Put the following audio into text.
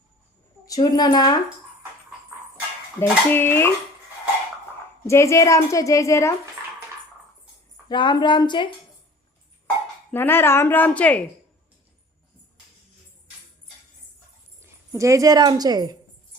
చూడు నానా డైసీ, జై జై రామ్ చే, జై జై రామ్, రామ్ రామ్ చే నానా, రామ్ రామ్ చే, జై జై రామ్ చే.